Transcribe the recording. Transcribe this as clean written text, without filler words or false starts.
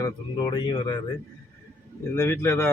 துண்டோடையும் வராரு. இந்த வீட்டில் ஏதாவது.